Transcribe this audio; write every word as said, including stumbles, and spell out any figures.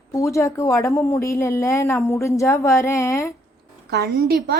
பூஜாக்கு உடம்பு முடியலல்ல, நான் முடிஞ்சா வரேன். கண்டிப்பா.